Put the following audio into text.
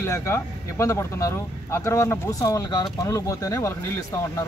లేక ఇబ్బంది పడుతున్నారు. అగ్రవర్ణ భూస్వాములు గారు పనులు పోతేనే వాళ్ళకి నీళ్లు ఇస్తామంటున్నారు.